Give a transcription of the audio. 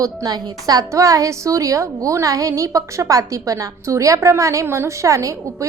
होत नाहीत. सातवा आहे सूर्य, गुण आहे निपक्षपातीपणा. सूर्याप्रमाणे मनुष्याने उपयोग.